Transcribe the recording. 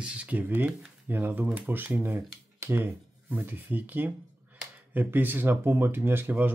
Συσκευή για να δούμε πώς είναι και με τη θήκη. Επίσης να πούμε ότι μιας και βάζω